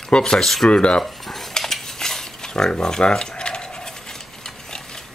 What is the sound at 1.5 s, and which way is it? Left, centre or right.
Cutlery, centre.